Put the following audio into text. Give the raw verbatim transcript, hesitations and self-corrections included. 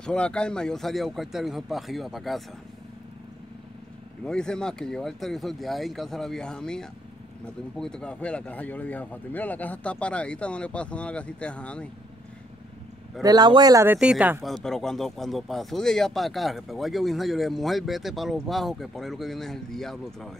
Pasó la calma, yo salí a buscar el televisor para arriba, para casa. Y no hice más que llevar el televisor de ahí en casa de la vieja mía. Me tomé un poquito de café, la casa yo le dije a Fati, mira, la casa está paradita, no le pasó nada a la casita de Jani. De la abuela, de Tita. Sí, cuando, pero cuando, cuando pasó de allá para acá, que pegó a llovizna, yo le dije, mujer, vete para los bajos, que por ahí lo que viene es el diablo otra vez.